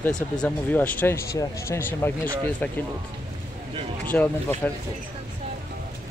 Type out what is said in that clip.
Tutaj sobie zamówiła szczęście. Szczęściem Agnieszki jest taki lód w zielonym wafelku.